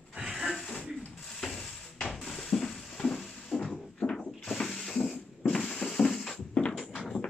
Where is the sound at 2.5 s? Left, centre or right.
Centre.